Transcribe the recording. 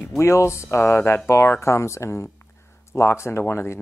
Wheels, that bar comes and locks into one of these.